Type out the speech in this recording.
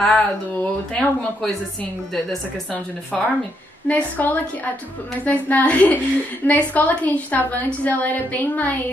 Ou tem alguma coisa assim dessa questão de uniforme? Na escola que. Ah, tipo, mas na escola que a gente estava antes, ela era bem mais.